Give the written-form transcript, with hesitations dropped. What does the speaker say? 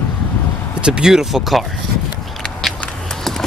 It's a beautiful car.